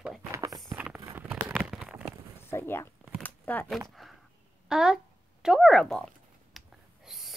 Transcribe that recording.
With us. So yeah, that is adorable.